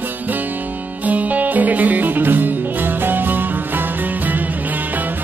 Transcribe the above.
(no speech)